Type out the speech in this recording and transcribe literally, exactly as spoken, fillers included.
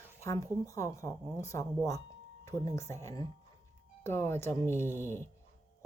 ความคุ้มครองของสองบวกทุนหนึ่งแสน ก็จะมี